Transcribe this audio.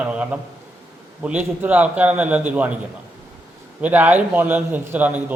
കാരണം പുള്ളിയെ ചുറ്റുള്ള ആൾക്കാരാണ് എല്ലാം തീരുമാനിക്കുന്നത്. ഇവരാരും മോഹൻലാൽ സിൻസിയറാണ് എനിക്ക്.